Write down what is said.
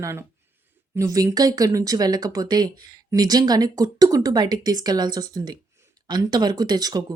నువ్వింకా ఇక్కడి నుంచి వెళ్ళకపోతే నిజంగానే కొట్టుకుంటూ బయటికి తీసుకెళ్లాల్సి వస్తుంది. అంతవరకు తెచ్చుకోకు.